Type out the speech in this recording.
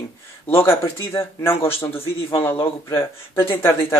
Logo à partida, não gostam do vídeo e vão lá logo para tentar deitar.